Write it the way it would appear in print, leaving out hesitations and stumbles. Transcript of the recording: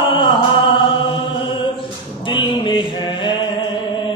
दिल में है।